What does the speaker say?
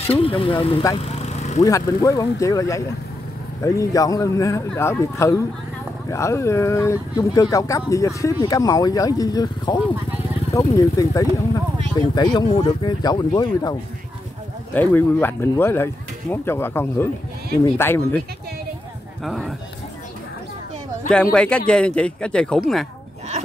Sướng trong miền Tây. Quy hoạch Bình Quới không chịu là vậy đó. Tự nhiên dọn lên ở biệt thự, ở chung cư cao cấp gì vậy, xếp như cá mồi ở chi khổ, tốn nhiều tiền tỷ không, tiền tỷ không mua được cái chỗ Bình Quới đâu. Để quy hoạch Bình Quới lại muốn cho bà con hưởng như miền Tây mình đi. Đó. Cho em quay cá chê nha chị, cá chê khủng nè.